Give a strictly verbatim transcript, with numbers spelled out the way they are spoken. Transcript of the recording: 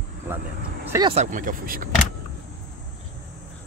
Lá dentro. Você já sabe como é que é o Fusca.